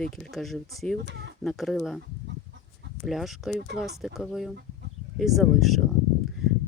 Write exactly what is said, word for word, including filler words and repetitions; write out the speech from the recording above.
Декілька живців, накрила пляшкою пластиковою і залишила.